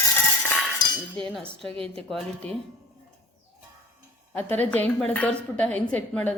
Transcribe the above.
ಇದೇನು ಅಷ್ಟಾಗೆ ಐತೆ ಕ್ವಾಲಿಟಿ. ಆ ಥರ ಜಾಯಿಂಟ್ ಮಾಡೋದು ತೋರಿಸ್ಬಿಟ್ಟ, ಹೆಂಗೆ ಸೆಟ್ ಮಾಡೋದು.